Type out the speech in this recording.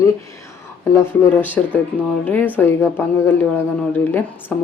ಎಲ್ಲ full rush ಇರ್ತೈತೆ ನೋಡ್ರಿ. ಸೊ ಈಗ ಪಂಗಗಲ್ಲಿ ಒಳಗೆ ನೋಡ್ರಿ ಇಲ್ಲಿ.